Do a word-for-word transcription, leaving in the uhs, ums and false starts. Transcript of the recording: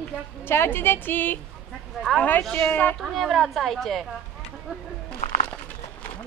Čaute, deti! A už sa tu nevracajte.